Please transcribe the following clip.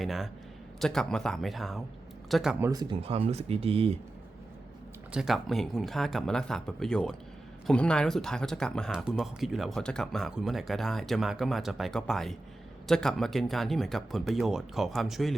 นะ จะกลับมาสามไม้เท้า จะกลับมารู้สึกถึงความรู้สึกดีๆ จะกลับมาเห็นคุณค่ากลับมารักษาผลประโยชน์ ผมทำนายว่าสุดท้ายเขาจะกลับมาหาคุณเพราะเขาคิดอยู่แล้วว่าเขาจะกลับมาหาคุณเมื่อไหร่ก็ได้ จะมาก็มาจะไปก็ไป จะกลับมาเกณฑ์การที่เหมือนกับผลประโยชน์ ขอความช่วยเหลือ